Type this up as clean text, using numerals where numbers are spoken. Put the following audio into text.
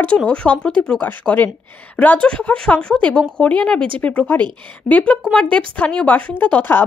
জন্য সম্প্রতি প্রকাশ করেন। রাজ্যসভার সাংসদ এবং হরিয়ানার বিজেপির প্রভারী বিপ্লব কুমার দেব স্থানীয় বাসিন্দা তথা।